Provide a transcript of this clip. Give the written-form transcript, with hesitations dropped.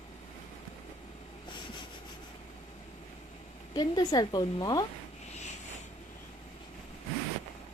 Ganda cellphone mo?